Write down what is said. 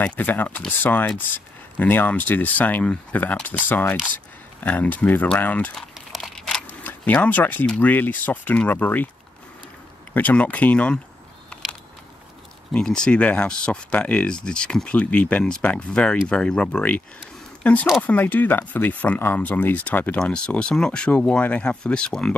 They pivot out to the sides, and then the arms do the same, pivot out to the sides and move around. The arms are actually really soft and rubbery, which I'm not keen on. You can see there how soft that is. It just completely bends back, very, very rubbery. And it's not often they do that for the front arms on these type of dinosaurs. I'm not sure why they have for this one, but